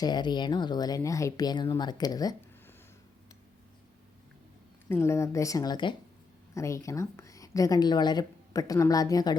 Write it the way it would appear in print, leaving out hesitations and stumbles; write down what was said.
Share ചെയ്യാനോ അതുപോലെ തന്നെ ഹൈപ്പ് ചെയ്യാനൊന്നും മറക്കരുത്. നിങ്ങളുടെ നിർദ്ദേശങ്ങളൊക്കെ അറിയിക്കണം. ഇത് കണ്ടില്ല, വളരെ പെട്ടെന്ന് നമ്മൾ ആദ്യം കടുക്.